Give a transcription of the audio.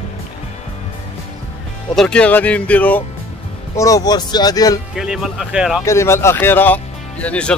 ودركي غادي نديرو au revoir الساعة ديال الكلمة الأخيرة. الكلمة الأخيرة يعني.